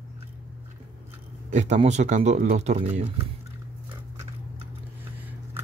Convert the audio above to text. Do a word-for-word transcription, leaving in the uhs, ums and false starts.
Estamos sacando los tornillos.